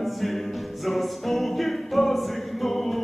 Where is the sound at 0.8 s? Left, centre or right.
Centre.